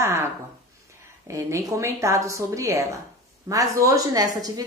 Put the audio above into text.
Água, nem comentado sobre ela. Mas hoje, nessa atividade,